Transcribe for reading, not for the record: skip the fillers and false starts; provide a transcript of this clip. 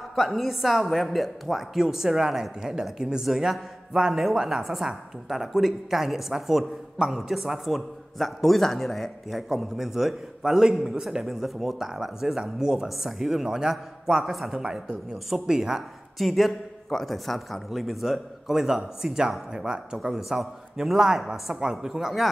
Các bạn nghĩ sao về em điện thoại Kyocera này thì hãy để lại ý kiến bên dưới nhá. Và nếu bạn nào sẵn sàng, chúng ta đã quyết định cai nghiện smartphone bằng một chiếc smartphone dạng tối giản như này ấy, thì hãy comment xuống bên dưới, và link mình cũng sẽ để bên dưới phần mô tả, bạn dễ dàng mua và sở hữu em nó nhá, qua các sàn thương mại điện tử như Shopee hạ. Chi tiết các bạn có thể tham khảo được link bên dưới. Còn bây giờ xin chào và hẹn gặp lại trong các video sau. Nhấn like và subscribe kênh Không Ngọng nhá.